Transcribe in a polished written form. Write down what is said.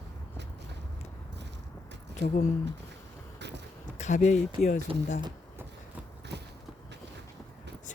조금 가벼이 띄워준다.